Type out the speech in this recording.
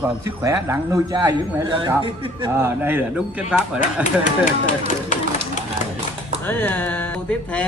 Còn sức khỏe đặng nuôi cha dưỡng mẹ cho tròn. Đây là đúng chánh pháp rồi đó. Tới câu tiếp theo.